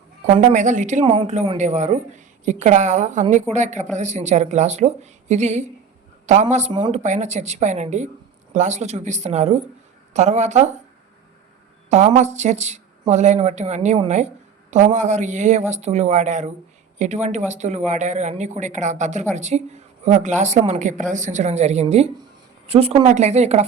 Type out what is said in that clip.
కొండ మీద లిటిల్ మౌంట్లో ఉండేవారు. ఇక్కడ అన్నీ కూడా ఇక్కడ ప్రదర్శించారు గ్లాసులు. ఇది థామస్ మౌంట్ పైన చర్చి పైన అండి, గ్లాసులో చూపిస్తున్నారు. తర్వాత థామస్ చర్చ్ మొదలైన వాటి అన్నీ ఉన్నాయి. తోమా గారు ఏ ఏ వస్తువులు వాడారు, ఎటువంటి వస్తువులు వాడారు అన్నీ కూడా ఇక్కడ భద్రపరిచి ఒక గ్లాస్లో మనకి ప్రదర్శించడం జరిగింది. చూసుకున్నట్లయితే ఇక్కడ.